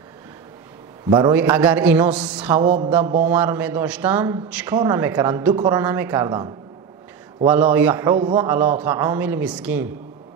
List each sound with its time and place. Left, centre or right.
1.1 s a man's voice: centre
2.6 s a sound: right
3.3 s a man's voice: centre